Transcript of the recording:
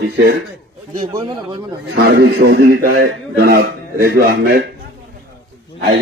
সার্বিক সহযোগিতায় জনাব রেজু আহমেদ।